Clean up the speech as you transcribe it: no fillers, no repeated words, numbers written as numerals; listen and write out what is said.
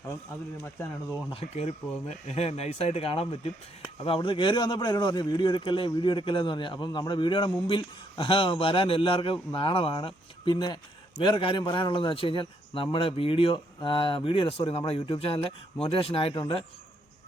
അപ്പം അതിലൊരു മച്ചാനാണ് തോന്നുന്നത് കയറി പോകുന്നത്. നൈസായിട്ട് കാണാൻ പറ്റും. അപ്പോൾ അവിടുന്ന് കയറി വന്നപ്പോഴേ എന്നോട് പറഞ്ഞു വീഡിയോ എടുക്കല്ലേ, വീഡിയോ എടുക്കല്ലേ എന്ന് പറഞ്ഞു. അപ്പം നമ്മുടെ വീഡിയോയുടെ മുമ്പിൽ വരാൻ എല്ലാവർക്കും നാണമാണ്. പിന്നെ വേറെ കാര്യം പറയാനുള്ളതെന്ന് വെച്ച് കഴിഞ്ഞാൽ നമ്മുടെ വീഡിയോ, സോറി, നമ്മുടെ YouTube channel monetisation ആയിട്ടുണ്ട്.